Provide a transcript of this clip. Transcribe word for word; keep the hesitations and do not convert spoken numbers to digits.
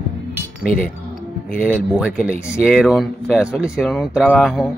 Miren, miren el buje que le hicieron. O sea, eso le hicieron un trabajo.